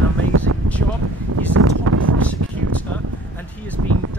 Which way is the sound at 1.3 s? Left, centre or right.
Right.